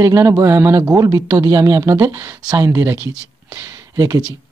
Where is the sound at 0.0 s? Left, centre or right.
Right.